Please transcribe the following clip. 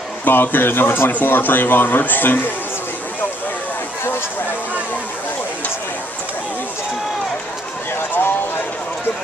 Ball carrier number 24, Trayvon Richardson.